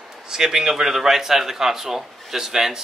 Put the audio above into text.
Skipping over to the right side of the console, just vents.